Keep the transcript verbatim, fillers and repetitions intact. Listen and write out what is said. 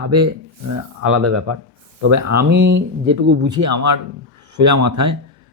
ভাবে আলাদা ব্যাপার। তবে আমি যেটুকু বুঝি আমার সোজা মাথায়।